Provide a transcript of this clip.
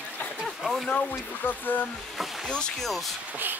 Oh no, we forgot eel skills.